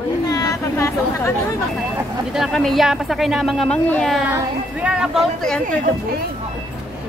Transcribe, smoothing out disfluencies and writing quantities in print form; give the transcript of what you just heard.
Na, papasok na kami. Dito na kami. Yan, pasakay na ang mga mangyan. We are about to enter the booth.